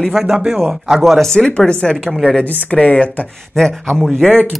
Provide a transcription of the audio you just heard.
Ali vai dar BO. Agora, se ele percebe que a mulher é discreta, né? A mulher que